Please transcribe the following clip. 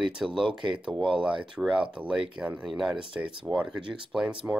To locate the walleye throughout the lake and the United States water. Could you explain some more